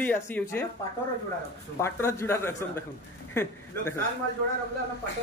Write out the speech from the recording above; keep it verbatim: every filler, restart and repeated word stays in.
ଆସି ଯାଉଛେ। ପାଟର ଯୋଡ଼ା ରଖସୁଁ। ପାଟର ଯୁଡ଼ା ରଖସନ୍, ଦେଖୁନ୍। ଲୋକ ସାଲ ମାଲ ଯୋଡ଼ା ରଖଲେ, ଆମେ ପାଟ।